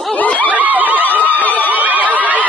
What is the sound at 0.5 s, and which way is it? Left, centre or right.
Neigh, right.